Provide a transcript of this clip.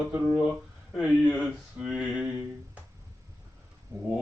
Єси.